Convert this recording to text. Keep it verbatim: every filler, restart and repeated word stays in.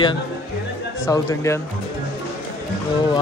South Indian. Oh.